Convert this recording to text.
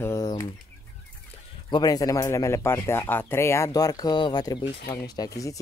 Vă prezint animalele mele partea a treia, doar că va trebui să fac niște achiziții.